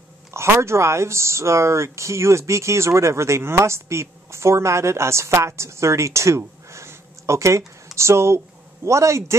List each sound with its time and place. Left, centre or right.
0.3 s speech: right